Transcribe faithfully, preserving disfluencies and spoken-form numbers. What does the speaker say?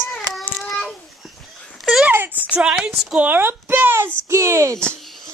Let's try and score a basket.